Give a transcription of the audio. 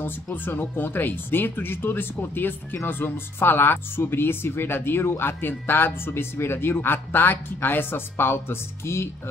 Se posicionou contra isso. Dentro de todo esse contexto que nós vamos falar sobre esse verdadeiro atentado, sobre esse verdadeiro ataque a essas pautas que